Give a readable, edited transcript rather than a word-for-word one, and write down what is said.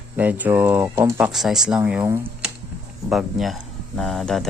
Medyo compact size lang yung bag niya na dadalhin.